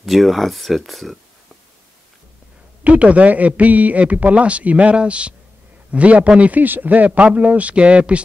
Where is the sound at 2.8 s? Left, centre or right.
Right.